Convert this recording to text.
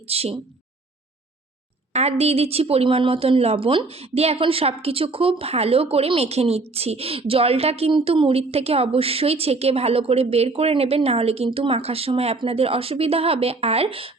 আর দিয়ে দিচ্ছি পরিমাণ মতন লবণ। দিয়ে এখন সব কিছু খুব ভালো করে মেখে নিচ্ছি। জলটা কিন্তু মুড়ির থেকে অবশ্যই ছেঁকে ভালো করে বের করে নেবেন, নাহলে কিন্তু মাখার সময় আপনাদের অসুবিধা হবে আর।